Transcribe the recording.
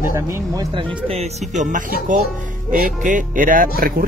También muestran este sitio mágico que era recurrido.